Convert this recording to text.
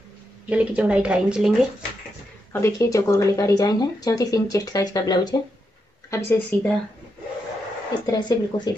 गले की चौड़ाई 2.5 इंच लेंगे। और देखिए चौकोर गले का डिजाइन है, 34 inch chest size का ब्लाउज है। अब इसे सीधा इस तरह से बिल्कुल सीधा।